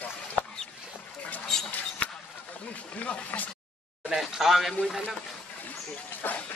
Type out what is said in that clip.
ណែតវាមួយសិនណា។